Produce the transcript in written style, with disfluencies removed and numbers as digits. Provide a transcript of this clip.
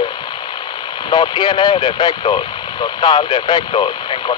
No tiene defectos. Total defectos.